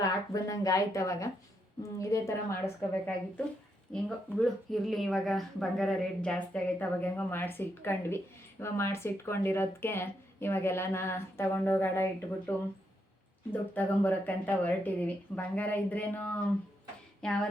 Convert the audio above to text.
ಹಾಕಿ ಬಂದಂಗೆ ಆಯ್ತು ಅವಾಗ. ಇದೇ ಥರ ಮಾಡಿಸ್ಕೋಬೇಕಾಗಿತ್ತು. ಹೆಂಗೋ ಬಿಡು, ಇರಲಿ. ಇವಾಗ ಬಂಗಾರ ರೇಟ್ ಜಾಸ್ತಿ ಆಗೈತೆ. ಅವಾಗ ಹೆಂಗೋ ಮಾಡಿಸಿ ಇಟ್ಕೊಂಡ್ವಿ. ಇವಾಗ ಮಾಡಿಸಿ ಇಟ್ಕೊಂಡಿರೋದಕ್ಕೆ ಇವಾಗೆಲ್ಲನ ತಗೊಂಡೋಗಿ ಅಡ ಇಟ್ಬಿಟ್ಟು ದುಡ್ಡು ತಗೊಂಬರೋಕ್ಕಂತ ಹೊರಟಿದ್ದೀವಿ. ಬಂಗಾರ ಇದ್ರೇನು ಯಾವ.